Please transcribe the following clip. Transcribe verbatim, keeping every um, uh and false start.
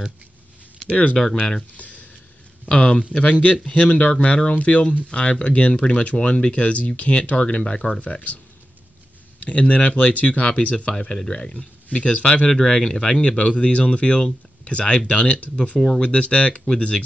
There's Dark Matter. Um, if I can get him and Dark Matter on field, I've again pretty much won because you can't target him by card effects. And then I play two copies of Five-Headed Dragon, because Five-Headed Dragon, if I can get both of these on the field, because I've done it before with this deck, with this